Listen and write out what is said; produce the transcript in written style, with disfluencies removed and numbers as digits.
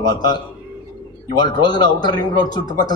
తర్వాత ఇవాళ రోజున outer ring road చుట్టుపక్కల.